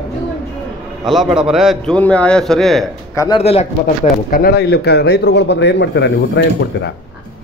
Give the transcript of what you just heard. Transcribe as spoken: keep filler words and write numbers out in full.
ಅಲ್ಲ ಮೇಡಮ್ ಅವರೇ, ಜೂನ್ ಮೇ ಆಯಾ ಸರಿ, ಕನ್ನಡದಲ್ಲಿ ಯಾಕೆ ಮಾತಾಡ್ತಾ? ಕನ್ನಡ ಇಲ್ಲಿ ಕ ರೈತರುಗಳು ಬಂದರೆ ಏನು ಮಾಡ್ತೀರಾ ನೀವು? ಉತ್ತರ ಏನು ಕೊಡ್ತೀರಾ?